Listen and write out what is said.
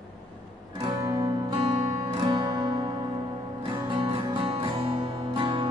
(no speech)